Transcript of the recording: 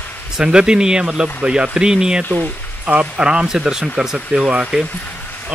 संगत ही नहीं है, मतलब यात्री ही नहीं है, तो आप आराम से दर्शन कर सकते हो आके।